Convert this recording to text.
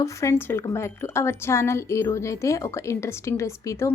Friends, welcome back to our channel. ఈరోజైతే ఒక interesting రెసిపీతో